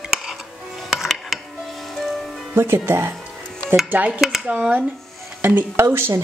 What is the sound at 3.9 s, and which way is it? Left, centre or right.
Speech, right.